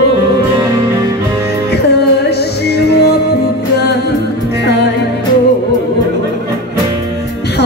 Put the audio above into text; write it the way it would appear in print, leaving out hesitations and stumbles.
可是我不敢开口。